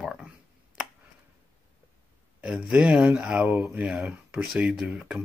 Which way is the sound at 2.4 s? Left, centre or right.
Centre.